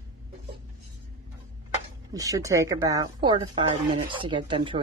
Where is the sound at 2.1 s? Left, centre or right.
Centre.